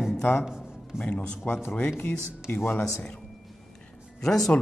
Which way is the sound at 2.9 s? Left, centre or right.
Centre.